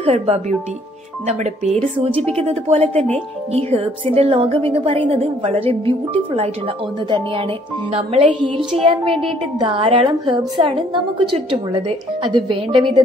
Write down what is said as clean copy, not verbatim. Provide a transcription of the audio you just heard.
ഹെർബ beauty. നമ്മുടെ പേര് സൂചിപ്പിക്കുന്നത് പോലെ തന്നെ ഈ ഹെർബ്സിന്റെ ലോകം എന്ന് പറയുന്നത് വളരെ ബ്യൂട്ടിഫുൾ ആയിട്ടുള്ള ഒന്ന് തന്നെയാണ്. നമ്മളെ ഹീൽ ചെയ്യാൻ വേണ്ടിയിട്ട് ധാരാളം ഹെർബ്സ് ആണ് നമുക്ക് ചുറ്റുമുള്ളത്. അത് വേണ്ട വിധത്തിൽ.